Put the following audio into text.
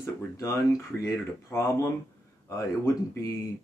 That were done created a problem, it wouldn't be